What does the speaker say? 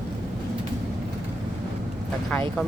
ตะไคร้ก็